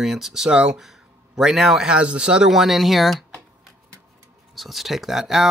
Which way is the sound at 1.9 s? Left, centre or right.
Centre.